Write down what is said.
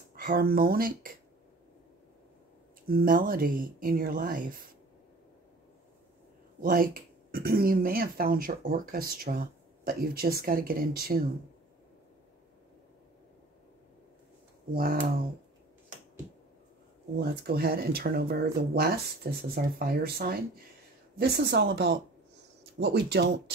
Harmonic melody in your life. Like you may have found your orchestra, but you've just got to get in tune. Wow. Let's go ahead and turn over the West. This is our fire sign. This is all about what we don't